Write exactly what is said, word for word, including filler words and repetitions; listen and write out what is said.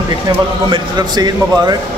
देखने वालों को मेरी तरफ से ईद मुबारक।